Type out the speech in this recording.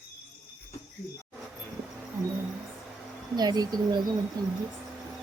ಒಂದು ಗಾಡಿ ಈ ಕಡೆ ಒಳಗೆ ಹೊಂಟಂದು.